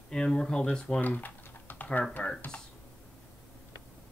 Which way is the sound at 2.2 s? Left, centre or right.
Centre.